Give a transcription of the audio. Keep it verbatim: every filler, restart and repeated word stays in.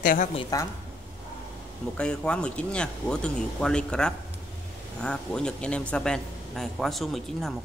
Theo H mười tám, một cây khóa mười chín nha, của thương hiệu Qualicraft à, của Nhật nha anh em, Japan. Này khóa số mười chín là một.